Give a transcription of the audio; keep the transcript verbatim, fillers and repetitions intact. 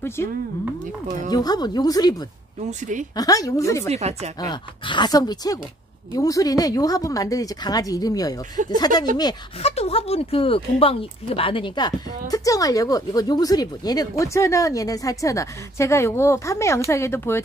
그지? 음, 예뻐요. 요 화분 용수리분. 용수리? 아, 용수리분. 용수리 봤지 아까. 어, 가성비 최고. 용수리는 요 화분 만드는 이제 강아지 이름이에요. 사장님이 하도 화분 그 공방 이게 많으니까 특정하려고 이거 용수리분. 얘는 오천 원, 얘는 사천 원. 제가 요거 판매 영상에도 보여.